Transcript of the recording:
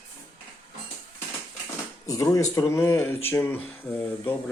З другої сторони, чим добре.